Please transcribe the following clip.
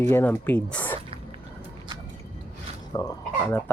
Bigyan ng feeds. So, ano.